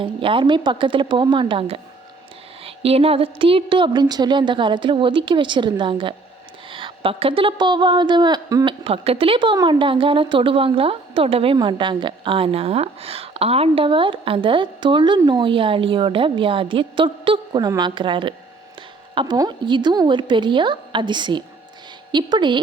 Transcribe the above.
யாருமே பக்கத்தில் போக மாட்டாங்க. ஏன்னா அதை தீட்டு அப்படின்னு சொல்லி அந்த காலத்தில் ஒதுக்கி வச்சுருந்தாங்க. பக்கத்தில் போவாத, பக்கத்திலே போக மாட்டாங்க. ஆனால் தொடுவாங்களா? தொடவே மாட்டாங்க. ஆனால் ஆண்டவர் அந்த தொழு நோயாளியோட வியாதியை தொட்டு குணமாக்குறாரு. அப்போ இதுவும் ஒரு பெரிய அதிசயம். இப்படி.